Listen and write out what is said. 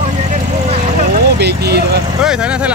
โอ้ เบรกดีเลย เฮ้ย ถอยหน้าถอยหลัง